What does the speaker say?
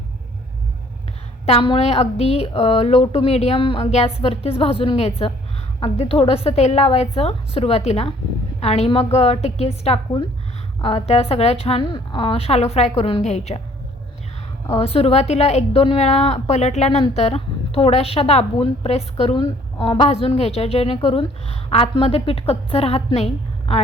त्यामुळे अगदी low to medium गॅसवरतीच भाजून घ्यायचं. अगदी थोडंसं तेल लावायचं सुरुवातीला आणि मग टिक्कीज टाकून त्या सगळ्या छान शालो फ्राय करून घ्यायच्या. सुरुवातीला एक दोन वेळा पलटल्यानंतर थोड्याशा दाबून प्रेस करून भाजून घ्यायच्या, जेणेकरून आतमध्ये पीठ कच्चं राहत नाही.